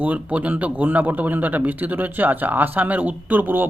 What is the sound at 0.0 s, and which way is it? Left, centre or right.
Speech, right.